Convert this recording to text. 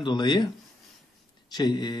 Dolayı.